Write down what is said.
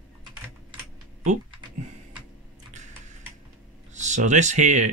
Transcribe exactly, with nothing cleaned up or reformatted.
Ooh. So this here